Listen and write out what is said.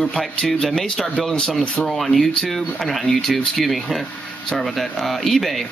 Pipe tubes. I may start building some to throw on YouTube. I'm not on YouTube, excuse me. Sorry about that. eBay.